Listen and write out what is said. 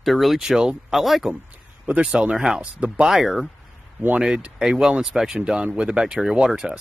They're really chill. I like them, but they're selling their house. The buyer wanted a well inspection done with a bacteria water test.